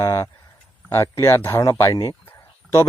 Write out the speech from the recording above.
Clear ধারণা পাইনি। তবে।